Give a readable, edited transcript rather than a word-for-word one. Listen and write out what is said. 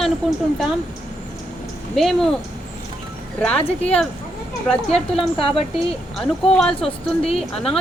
అనుకుంటుంటాం, మేము రాజకీయ ప్రత్యర్థులం కాబట్టి అనుకోవాల్సి వస్తుంది.